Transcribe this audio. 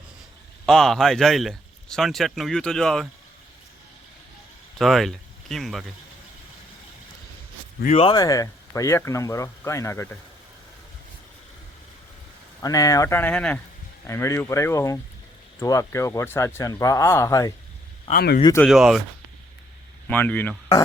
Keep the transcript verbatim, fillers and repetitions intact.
હા હાય, જઈ લે. સનસેટનું વ્યૂ તો જો આવે, જઈ લે. કેમ બાકી વ્યૂ આવે હે ભાઈ, એક નંબર હો, કઈ ના ઘટે. અને અટાણે હે ને અહીં મેળી ઉપર આવ્યો હું જોવા કેવો વરસાદ છે ને ભા. આ હાય, આમ વ્યૂ તો જો આવે માંડવીનો.